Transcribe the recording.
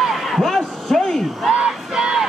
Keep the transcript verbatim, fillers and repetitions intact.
わっしょい。